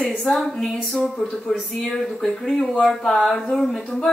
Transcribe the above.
Teza nisur për t'u përzier duke krijuar pa ardhur me të.